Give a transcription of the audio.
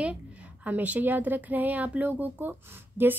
हमेशा याद रखना है आप लोगों को।